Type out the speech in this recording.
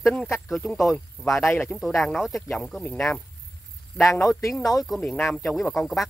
Tính cách của chúng tôi. Và đây là chúng tôi đang nói chất giọng của miền Nam, đang nói tiếng nói của miền Nam cho quý bà con cô bác.